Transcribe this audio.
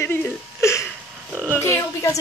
Idiot. Okay, I hope you guys.